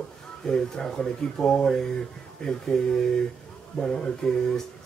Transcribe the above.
El trabajo en equipo, el que, bueno, el que.